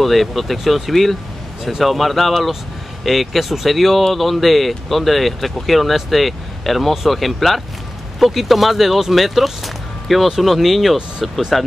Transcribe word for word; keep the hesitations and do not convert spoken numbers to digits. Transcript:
De Protección Civil, licenciado Omar Dávalos, eh, ¿qué sucedió? ¿Dónde, dónde recogieron a este hermoso ejemplar? Un poquito más de dos metros. Aquí vemos unos niños pues.